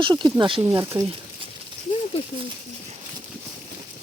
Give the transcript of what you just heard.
Що кіт наш м'яркає? Ну, написано.